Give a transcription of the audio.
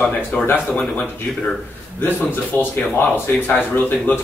Next door. That's the one that went to Jupiter. This one's a full-scale model, same size, real thing, looks.